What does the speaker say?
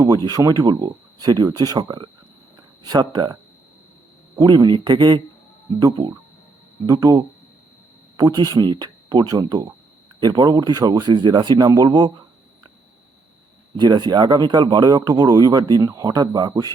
শুভ যে সময়টি বলবো সেটি হচ্ছে সকাল 7টা 20 মিনিট থেকে দুপুর 2টো 25 মিনিট পর্যন্ত। এর পরবর্তী সর্বশেষ যে রাশির নাম বলবো, যে রাশি আগামীকাল 12ই অক্টোবর রবিবার দিন হঠাৎ বা আকস্মিক।